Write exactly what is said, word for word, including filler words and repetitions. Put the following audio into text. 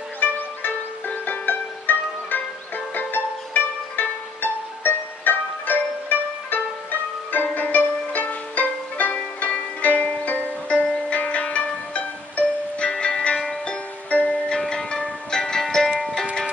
(no speech)